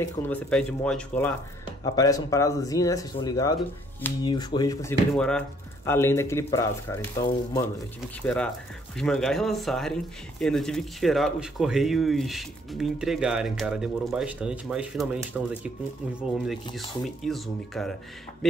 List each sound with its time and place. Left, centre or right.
0.0 s speech: centre
5.1 s speech: centre